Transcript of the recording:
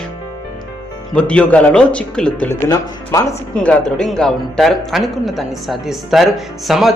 ఉద్యోగాలలో చిక్కులు తొలగున. మానసికంగా దృఢంగా ఉంటారు. అనుకున్న దాన్ని సాధిస్తారు. సమాజ